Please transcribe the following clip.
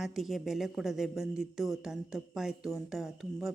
ಮಾತಿಗೆ ಬೆಲೆ ಕೊಡದೆ ಬಂದಿದ್ದು ತನ್ನ ತಪ್ಪಾಯಿತು ಅಂತ ತುಂಬ.